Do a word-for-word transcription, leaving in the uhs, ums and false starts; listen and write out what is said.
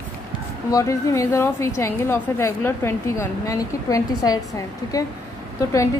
What is the measure of each angle of a regular twenty gon, यानी कि twenty sides हैं, ठीक है। तो ट्वेंटी।